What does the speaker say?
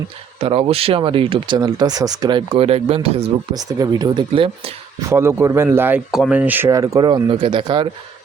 তারা অবশ্যই আমার ইউটিউব চ্যানেলটা সাবস্ক্রাইব করে রাখবেন। ফেসবুক পেজ থেকে ভিডিও দেখলে ফলো করবেন, like, comment, share করে অন্যকে দেখার।